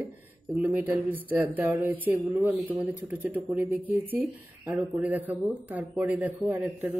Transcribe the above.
এগুলো metal beads দেওয়া রয়েছে, এগুলোও আমি তোমাদের ছোট ছোট করে দেখিয়েছি, আরও করে দেখাবো। তারপরে দেখো আর একটা।